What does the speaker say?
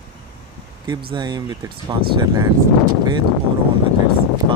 Kibzaim with its pasture lands, Beth Horon with its